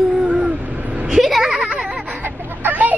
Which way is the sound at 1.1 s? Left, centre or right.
Centre.